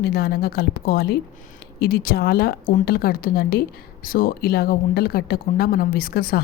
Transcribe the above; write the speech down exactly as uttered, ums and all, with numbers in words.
నిదానంగా కలుపుకోవాలి. ఇది చాలా ఉంటలు కడుతుందండి. సో ఇలాగ ఉండలు కట్టకుండా మనం విస్కర్ సహాయం.